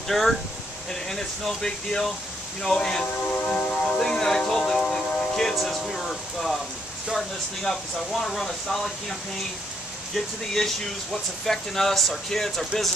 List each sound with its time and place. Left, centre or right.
0.1 s speech: centre; by 3.6 s left
3.8 s music: centre
5.7 s speech: centre
10.1 s speech: centre